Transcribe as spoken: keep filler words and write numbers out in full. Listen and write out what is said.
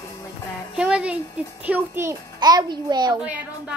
Like that. He was just tilting everywhere. Hopefully I don't die.